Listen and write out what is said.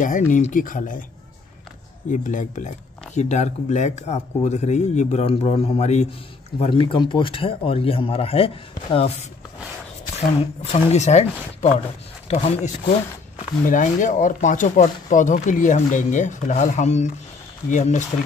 क्या है, नीम की खल है। ये ब्लैक ब्लैक, ये डार्क ब्लैक आपको वो दिख रही है, ये ब्राउन ब्राउन हमारी वर्मी कंपोस्ट है और ये हमारा है फंगीसाइड पाउडर। तो हम इसको मिलाएंगे और पांचों पौधों के लिए हम लेंगे। फ़िलहाल हम ये हमने इस तरीके।